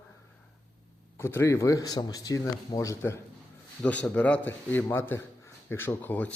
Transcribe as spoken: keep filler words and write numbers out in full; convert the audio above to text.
котрий ви самостійно можете дособирати і мати, якщо когось.